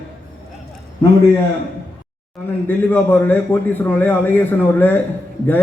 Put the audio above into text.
நம்முடைய அண்ணன் டெல்லி பாபா அவர்களே, கோட்டீஸ்வரன் அவர்களே, அழகேசன் அவர்களே,